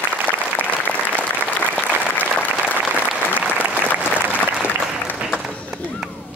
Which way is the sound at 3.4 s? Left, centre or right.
Right.